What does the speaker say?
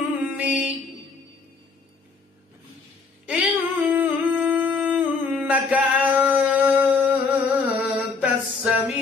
إنك أنت السميع.